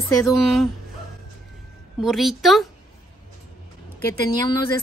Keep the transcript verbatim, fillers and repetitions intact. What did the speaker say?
Hacer un burrito que tenía unos.